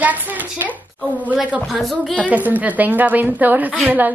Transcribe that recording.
Got some chips. Oh, like a puzzle game. Para que se entretenga 20 horas en el.